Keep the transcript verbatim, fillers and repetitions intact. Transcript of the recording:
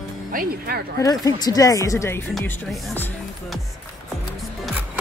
I need new hair dryer. I don't think today is a day for new straighteners.